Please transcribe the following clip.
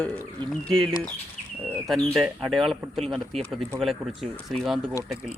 ഇന്ത്യയിൽ തന്റെ അടയാളപ്പെടുത്തൽ നടത്തിയ പ്രതിഭകളെക്കുറിച്ച് ശ്രീകാന്ത് കോട്ടയ്ക്കൽ